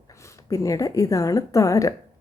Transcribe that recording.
പിന്നീട് ഇതാണ് താരം.